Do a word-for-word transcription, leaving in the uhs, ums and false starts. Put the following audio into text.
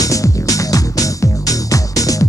(no speech)